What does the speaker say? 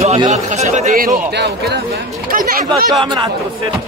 خشبتين وبتاع وكده، فاهم؟ الكلبة تقع من على التروسيكل.